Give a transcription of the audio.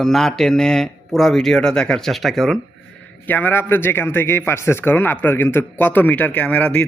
না টেনে পুরো ভিডিওটা দেখার চেষ্টা করুন। ক্যামেরা আপনি যেখান থেকেই পারচেস করুন, আপনার কিন্তু কত মিটার ক্যামেরা।